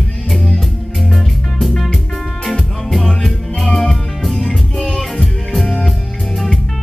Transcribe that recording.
Li. L ap pale mal tout kote.